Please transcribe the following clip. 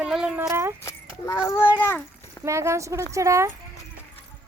పిల్లలు ఉన్నారా? మేఘాంశ్ కూడా వచ్చాడా?